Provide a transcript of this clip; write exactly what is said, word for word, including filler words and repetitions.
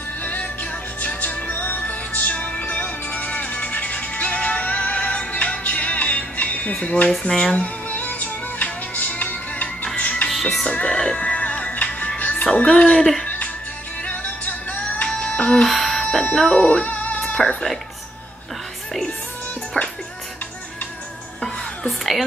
His voice, man. It's just so good. So good. Oh, that note. It's perfect. Oh, his face. It's perfect. Oh, this dance.